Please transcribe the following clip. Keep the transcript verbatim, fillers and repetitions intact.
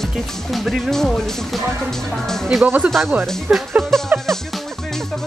Fiquei tipo com um brilho no olho, assim, porque eu não acreditava. Igual você tá agora. Igual eu tô agora, porque eu tô muito feliz de estar.